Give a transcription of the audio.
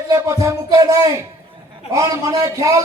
એટલે પછી મૂકે નહીં, પણ મને ખ્યાલ.